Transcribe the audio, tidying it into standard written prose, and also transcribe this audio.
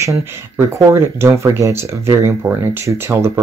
Record, don't forget, very important to tell the